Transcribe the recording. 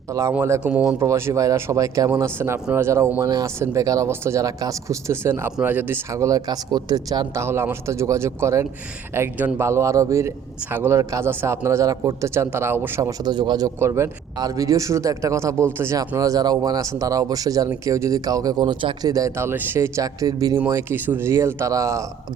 সালামু আলাইকুম ওমান প্রবাসী ভাইরা, সবাই কেমন আছেন? আপনারা যারা ওমানে আছেন, বেকার অবস্থা, যারা কাজ খুঁজতেছেন, আপনারা যদি ছাগলের কাজ করতে চান তাহলে আমার সাথে যোগাযোগ করেন। একজন ভালো আরবির ছাগলের কাজ আছে, আপনারা যারা করতে চান তারা অবশ্যই আমার সাথে যোগাযোগ করবেন। আর ভিডিও শুরুতে একটা কথা বলতে চাই, আপনারা যারা ওমানে আছেন তারা অবশ্যই জানেন, কেউ যদি কাউকে কোনো চাকরি দেয় তাহলে সেই চাকরির বিনিময়ে কিছু রিয়েল তারা।